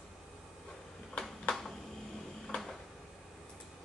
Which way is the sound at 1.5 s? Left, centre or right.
Centre.